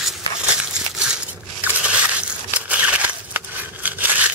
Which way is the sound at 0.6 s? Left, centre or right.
Centre.